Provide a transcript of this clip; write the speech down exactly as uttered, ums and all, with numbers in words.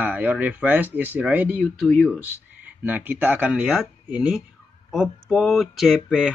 Your device is ready to use. Nah, kita akan lihat ini Oppo C P.